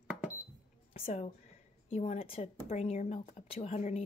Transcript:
So you want it to bring your milk up to 180.